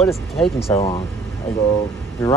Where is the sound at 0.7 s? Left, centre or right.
Left.